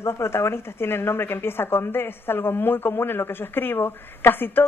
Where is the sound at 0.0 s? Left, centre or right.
Left.